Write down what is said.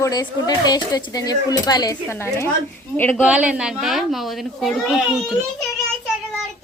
కూడా వేసుకుంటే టేస్ట్ వచ్చిందని చెప్పి ఉల్లిపాయలు వేసుకున్నాను. ఇక్కడ గోల ఏంటంటే మా వదిన కొడుకు కూతురు.